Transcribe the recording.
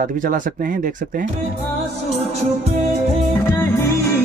भी चला सकते हैं, देख सकते हैं।